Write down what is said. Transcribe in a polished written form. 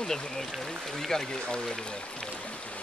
Doesn't look ready. Well, you got to get all the way to the.